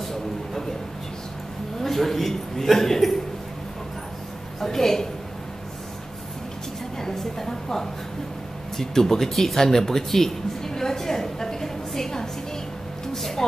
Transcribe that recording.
Solid. Okey. Sini kecil sangat lah, saya tak nampak. Situ pun kecil, sana pun kecil. Sini boleh baca, tapi kena pusing lah. Sini too small.